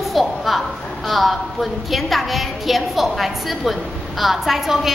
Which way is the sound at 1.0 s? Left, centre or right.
Centre.